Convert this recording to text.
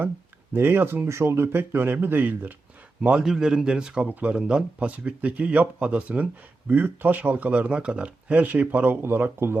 Neye yazılmış olduğu pek de önemli değildir. Maldivler'in deniz kabuklarından Pasifik'teki Yap Adası'nın büyük taş halkalarına kadar her şey para olarak kullanılır.